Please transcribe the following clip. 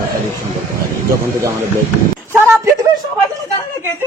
একাধিক সম্পর্ক হয়নি যখন থেকে আমার ব্ল্যাকমেল। সারা পৃথিবীর সবাই যেন জানে।